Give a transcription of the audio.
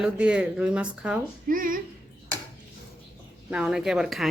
আলু দিয়ে রুই মাছ খাও? না, অনেকে আবার খায়।